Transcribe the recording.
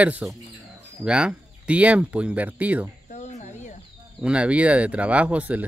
Esfuerzo, ¿verdad? Tiempo invertido. Toda una vida. Una vida de trabajo se le